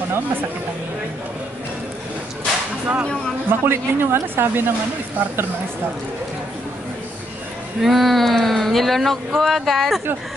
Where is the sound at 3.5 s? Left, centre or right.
Right.